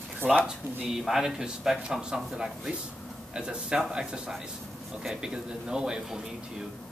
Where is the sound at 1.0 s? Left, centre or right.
Centre.